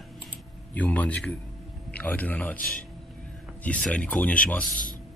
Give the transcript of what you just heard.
4番軸、相手78。実際に購入します。